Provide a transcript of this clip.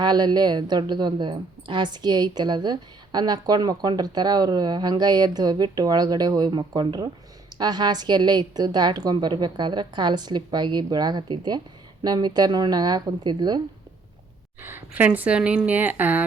ಹಾಲಲ್ಲೇ ದೊಡ್ಡದೊಂದು ಹಾಸಿಗೆ ಐತಲ್ಲ ಅದು, ಅದನ್ನ ಹಾಕ್ಕೊಂಡು ಮಕ್ಕೊಂಡಿರ್ತಾರೆ. ಅವರು ಹಂಗೆ ಎದ್ದು ಹೋಗ್ಬಿಟ್ಟು ಒಳಗಡೆ ಹೋಗಿ ಮಕ್ಕೊಂಡ್ರು. ಆ ಹಾಸಿಗೆ ಅಲ್ಲೇ ಇತ್ತು. ದಾಟ್ಕೊಂಡು ಬರ್ಬೇಕಾದ್ರೆ ಕಾಲು ಸ್ಲಿಪ್ಪಾಗಿ ಬೀಳಾಕತ್ತಿದ್ದೆ. ನಮಿತಾ ನೋಡಿ ನಗಾಕುಂತಿದ್ಲು. ಫ್ರೆಂಡ್ಸ್, ನಿನ್ನೆ.